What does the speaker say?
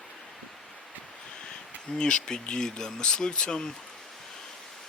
Ніж підійде мисливцям.